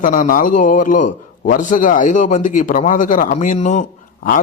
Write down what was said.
తన 4వ ఓవర్లో వరుసగా 5వ బంతికి ప్రమాదకర అమీన్ను,